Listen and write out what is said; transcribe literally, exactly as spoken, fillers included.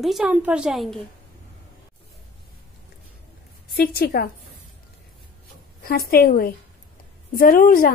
भी चांद पर जाएंगे। शिक्षिका हंसते हुए, जरूर।